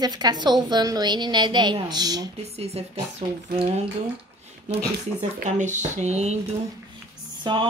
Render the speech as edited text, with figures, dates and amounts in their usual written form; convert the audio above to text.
Precisa ficar sovando ele, né, Dete? Não, não precisa ficar sovando, não precisa ficar mexendo. Só.